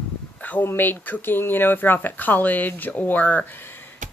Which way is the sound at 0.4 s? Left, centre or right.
Left.